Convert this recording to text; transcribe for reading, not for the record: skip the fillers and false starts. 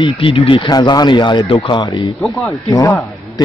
ပြည်သူတွေခံစားနေရတဲ့ဒုက္ခတွေ ဒုက္ခတွေတင်ပြတာ။